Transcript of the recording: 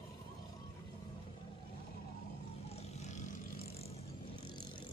(no speech)